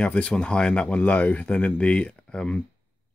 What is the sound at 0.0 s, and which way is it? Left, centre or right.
Speech, left.